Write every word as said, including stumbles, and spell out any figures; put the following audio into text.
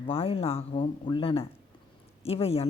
வாயிலாகவும் உள்ளன. இவை.